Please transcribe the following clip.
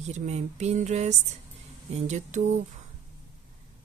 Seguirme en Pinterest, en YouTube.